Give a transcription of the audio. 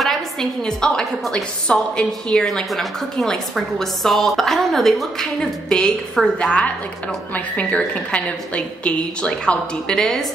What I was thinking is, oh, I could put like salt in here and like when I'm cooking, like sprinkle with salt. But I don't know, they look kind of big for that. Like I don't, my finger can kind of like gauge like how deep it is.